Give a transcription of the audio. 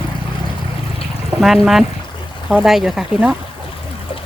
มันพอได้อยู่ค่ะพี่น้อง